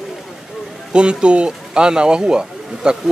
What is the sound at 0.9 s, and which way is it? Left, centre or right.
Speech, centre.